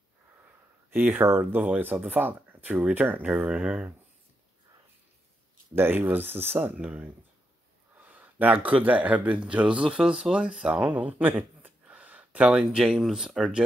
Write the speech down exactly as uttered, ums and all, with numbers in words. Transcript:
He heard the voice of the Father to return, to return. That he was the son. Now, could that have been Joseph's voice? I don't know. Telling James or